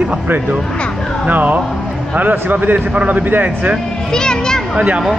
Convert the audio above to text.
Ti fa freddo? No. No? Allora si va a vedere se fanno una baby dance? Sì, andiamo. Andiamo?